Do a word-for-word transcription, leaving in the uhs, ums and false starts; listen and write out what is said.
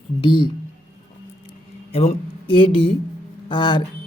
D এবং এডি আর।